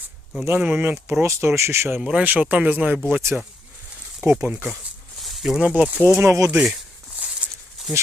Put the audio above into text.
На даний момент просто розчищаємо. Раніше отам, я знаю, була ця копанка. І вона була повна води.